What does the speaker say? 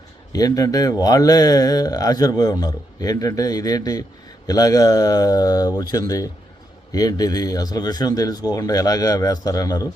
ఏంటంటే వాళ్ళే ఆశ్చర్యపోయి ఉన్నారు. ఏంటంటే ఇదేంటి ఇలాగా వచ్చింది, ఏంటిది అసలు విషయం తెలుసుకోకుండా ఎలాగా వేస్తారన్నారు.